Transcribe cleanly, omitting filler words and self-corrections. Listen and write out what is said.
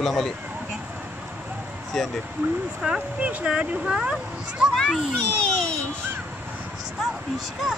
Ulang balik. Okay. Sian dia. Starfish lah, Duha. Starfish. Starfish ke?